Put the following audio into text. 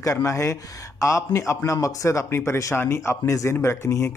करना है। आपने अपना मकसद, अपनी परेशानी अपने ज़हन में रखनी है।